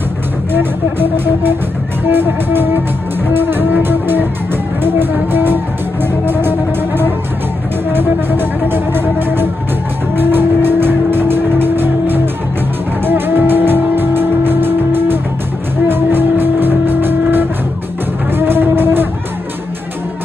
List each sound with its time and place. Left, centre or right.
0.5 s speech: right
7.9 s speech: right
10.1 s music: right
15.9 s vehicle: right
18.4 s a sound: right